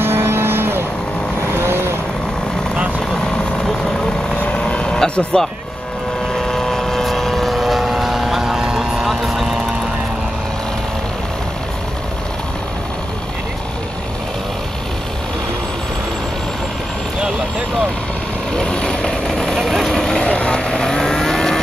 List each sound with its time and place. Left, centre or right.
0.0 s music: right
1.5 s vehicle: right
4.4 s vehicle: left; by 9.6 s centre
18.6 s vehicle: centre
20.2 s vehicle: centre